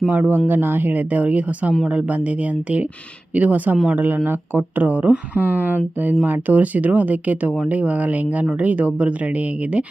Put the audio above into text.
ಮಾಡುವಂಗೆ ನಾ ಹೇಳಿದ್ದೆ ಅವರಿಗೆ, ಹೊಸ ಮಾಡಲ್ ಬಂದಿದೆ ಅಂತೇಳಿ. ಇದು ಹೊಸ ಮಾಡಲನ್ನು ಕೊಟ್ಟರು ಅವರು, ಇದು ಮಾಡಿ ತೋರಿಸಿದರು, ಅದಕ್ಕೆ ತೊಗೊಂಡೆ. ಇವಾಗ ಲೆಹಂಗಾ ನೋಡಿರಿ, ಇದು ಒಬ್ರದ್ದು ರೆಡಿಯಾಗಿದೆ.